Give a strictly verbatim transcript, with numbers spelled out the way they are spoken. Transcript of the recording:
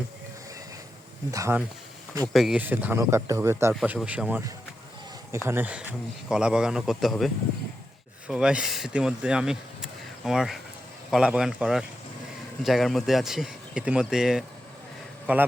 ধান পেকে গেছে, ধানও কাটতে হবে, তার পাশাপাশি আমার এখানে কলা বাগানও করতে হবে। সো গাইস, ইতিমধ্যে আমি আমার কলা বাগান করার জায়গার মধ্যে আছি। ইতিমধ্যে কলা।